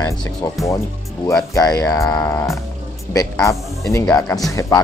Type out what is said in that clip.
Main saxophone buat kayak backup ini nggak akan saya pakai.